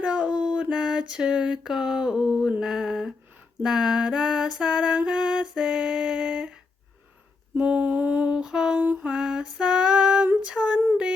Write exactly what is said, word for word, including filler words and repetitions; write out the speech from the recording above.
외로우나 즐거우나 나라 사랑하세. 무궁화 삼천리.